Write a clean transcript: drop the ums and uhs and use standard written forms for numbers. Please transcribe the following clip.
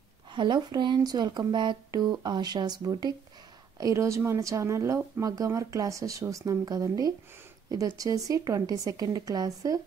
Hello friends, welcome back to Asha's boutique. ఈరోజు మన ఛానల్లో మగ్గం వర్క్ క్లాసెస్ చూస్తున్నాం కదండి. ఇది వచ్చేసి 22nd class.